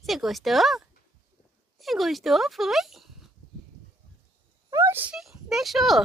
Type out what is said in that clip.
Você gostou? Você gostou? Foi? Oxi, deixou.